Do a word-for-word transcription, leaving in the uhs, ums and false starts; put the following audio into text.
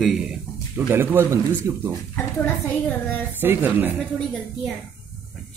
गई है तो डायलॉग के बाद बनती है स्क्रिप्ट, तो अभी थोड़ा सही करना है, सही करना है, इसमें थोड़ी गलतियां हैं।